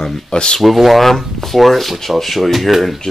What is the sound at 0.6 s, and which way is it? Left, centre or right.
Speech, centre.